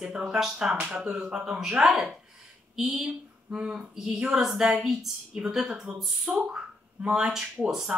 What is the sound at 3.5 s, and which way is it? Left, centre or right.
A woman's voice, centre.